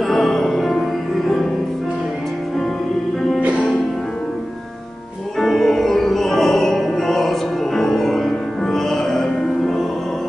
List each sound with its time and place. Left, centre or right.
0.1 s music: centre
5.4 s music: centre